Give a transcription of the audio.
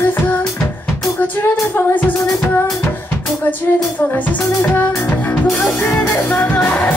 Des femmes, pourquoi tu les défendrais, ce sont des femmes. Pourquoi tu les défendrais, ce sont des femmes. Pourquoi tu les défendrais?